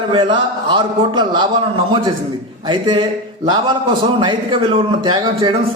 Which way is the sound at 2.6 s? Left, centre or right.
Centre.